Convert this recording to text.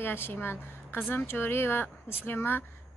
Yashayman. Qizim Cho'riyeva Muslima.